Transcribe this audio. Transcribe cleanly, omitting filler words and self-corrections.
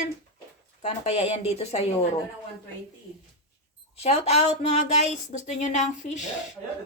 Kano kaya yan dito sa Euro? Ng 120. Shout out mga guys. Gusto nyo ng fish?